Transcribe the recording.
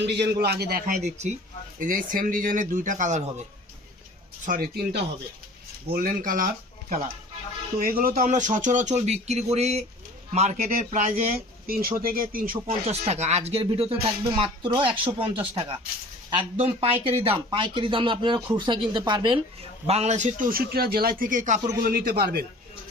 ডিজাইনগুলো আগে দেখাই দিচ্ছি। এই যে সেম ডিজাইনের দুইটা কালার হবে, সরি তিনটা হবে, golden colour colour. তো এগুলো তো আমরা সচরাচর বিক্রি করি মার্কেটের প্রাইজে 300 থেকে 350 টাকা। আজকের ভিডিওতে থাকবে মাত্র 150 টাকা, একদম পাইকারি দাম। পাইকারি দামে আপনারা খুচরা কিনতে পারবেন, বাংলাদেশের 64টা জেলায় থেকে এই কাপড়গুলো নিতে পারবেন।